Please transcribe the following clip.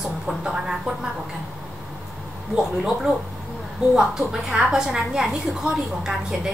ส่งผลต่ออนาคตมากกว่ากัน บวกหรือลบลูก บวกถูกไหมคะ เพราะฉะนั้นเนี่ยนี่คือข้อดีของการเขียน